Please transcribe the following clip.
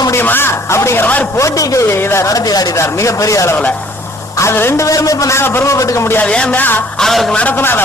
முடியுமா அப்படிங்கிற மாதிரி போட்டிக்கு இதை நடத்தி காட்டிட்டார் மிகப்பெரிய அளவுல. அது ரெண்டு பேருமே இப்ப நாங்க பெருமைப்பட்டுக்க முடியாது. ஏன்னா அவருக்கு நடத்தினா அதை.